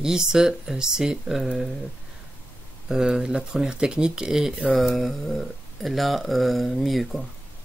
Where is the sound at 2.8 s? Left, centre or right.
Centre.